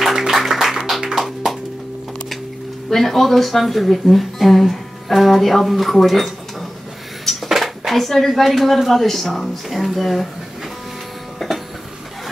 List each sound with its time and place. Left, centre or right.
0.0 s music: centre
2.9 s speech: centre
7.4 s speech: centre
11.3 s train: centre